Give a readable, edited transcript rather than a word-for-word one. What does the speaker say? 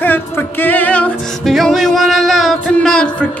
Could forgive, the only one I love to not forgive.